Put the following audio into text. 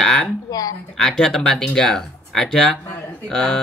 Ada tempat tinggal, ada.